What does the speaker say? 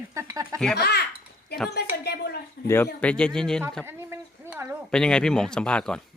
อย่าเพิ่งไปสนใจบัวลอย เดี๋ยวไปเย็นๆครับ อันนี้มันนี่เหรอลูก เป็นยังไงพี่หมงสัมภาษณ์ก่อน